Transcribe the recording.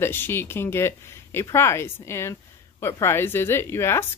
That she can get a prize. And what prize is it, you ask?